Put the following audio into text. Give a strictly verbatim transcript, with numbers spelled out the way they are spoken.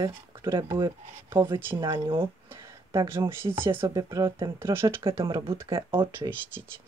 które były po wycinaniu. Także musicie sobie potem troszeczkę tą robótkę oczyścić.